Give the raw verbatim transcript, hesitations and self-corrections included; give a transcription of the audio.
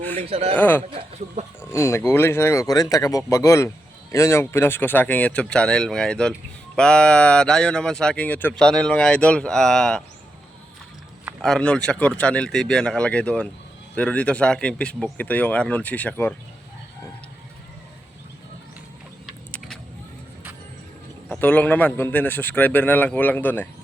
Uling sa Oh. Mm, nag-uling sa forty kabuk bagol. Yun yung pinost ko sa aking YouTube channel, mga idol. Padayo naman sa aking YouTube channel, mga idol, ah, Arnold Shakur Channel T V ang nakalagay doon. Pero dito sa aking Facebook, ito yung Arnold C. Shakur. Patulong naman, kunti na subscriber na lang kulang doon eh.